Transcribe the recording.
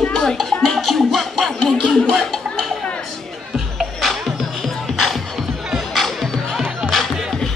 Work, make you work, work, make you work.